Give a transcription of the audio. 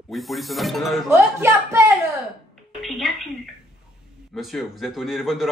Oui, police nationale, je... Oh, qui appelle? C'est Yacine. Monsieur, vous êtes au téléphone de la